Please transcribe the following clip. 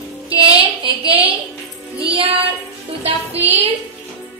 Came again near to the field.